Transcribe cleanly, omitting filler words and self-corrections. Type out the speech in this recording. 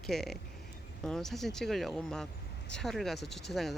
이렇게 사진 찍으려고 막 차를 가서 주차장에서.